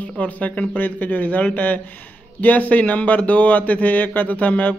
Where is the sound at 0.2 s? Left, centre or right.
Left.